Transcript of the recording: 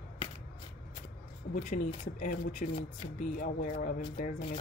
What you need to be aware of if there's any.